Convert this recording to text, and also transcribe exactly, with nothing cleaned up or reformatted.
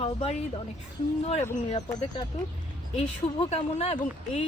সবার ঈদ অনেক সুন্দর এবং নিরাপদে কাটুক, এই শুভকামনা এবং এই।